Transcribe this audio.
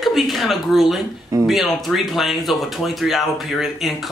It could be kind of grueling, being on 3 planes over a 23-hour period in